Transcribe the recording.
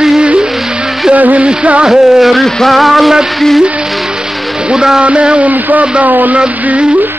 शहंशाह रिसालत की खुदा ने उनको दौलत दी।